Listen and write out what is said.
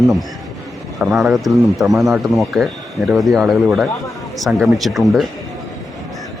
നിന്നും കർണാടകത്തിൽ നിന്നും തമിഴ്നാട്ടിൽ നിന്നുമൊക്കെ നിരവധി ആളുകൾ ഇവിടെ സംഗമിച്ചിട്ടുണ്ട്.